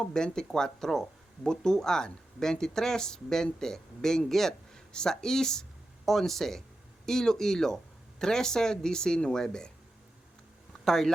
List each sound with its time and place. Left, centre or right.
0.0 s speech: centre
10.8 s speech: centre